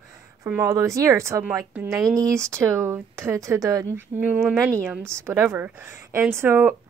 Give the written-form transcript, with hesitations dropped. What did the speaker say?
from all those years, from like the 90s to the new millenniums, whatever. And so.